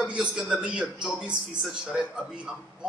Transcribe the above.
अभी उसके अंदर नहीं है। 24% शरह अभी हम।